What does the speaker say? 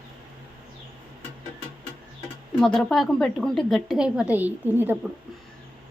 ముదరపాకం పెట్టుకుంటే గట్టిగా అయిపోతాయి తినేటప్పుడు.